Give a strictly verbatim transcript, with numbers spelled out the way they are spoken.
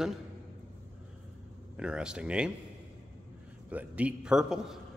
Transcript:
Interesting name. For that deep purple.